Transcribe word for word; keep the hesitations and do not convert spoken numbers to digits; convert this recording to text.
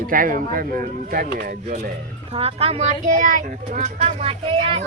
ফাঁকা মাঠে আয়, ফাঁকা মাঠে আয়।